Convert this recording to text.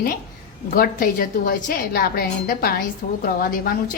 ઘટ થઈ જતું હોય છે, એટલે આપણે એની અંદર પાણી થોડુંક રવા દેવાનું છે.